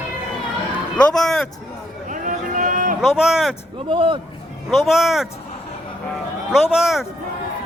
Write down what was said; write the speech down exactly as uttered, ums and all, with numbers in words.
로버트! 로버트! 로버트! 로버트! 로버트!